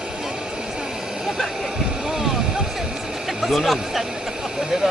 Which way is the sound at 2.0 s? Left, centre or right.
Centre.